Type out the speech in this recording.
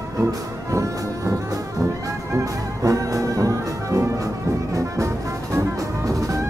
(no speech)